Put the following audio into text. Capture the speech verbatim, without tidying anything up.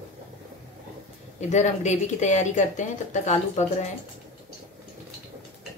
इधर हम ग्रेवी की तैयारी करते हैं, तब तक आलू पक रहे हैं।